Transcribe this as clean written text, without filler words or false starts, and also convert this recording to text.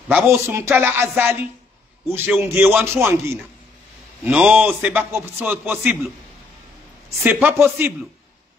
Vavo usumtala Azali, uje ungie wantru wangina. Non, c'est pas possible. C'est pas possible.